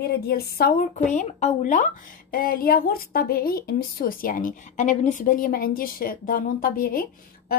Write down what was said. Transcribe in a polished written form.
ديال ال sour cream أو لا الياغورت الطبيعي المسوس. يعني أنا بالنسبة لي ما عنديش دانون طبيعي.